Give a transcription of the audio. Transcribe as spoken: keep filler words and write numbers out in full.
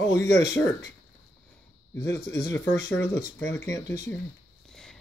Oh, you got a shirt. Is it is it the first shirt of the Panda Camp this year?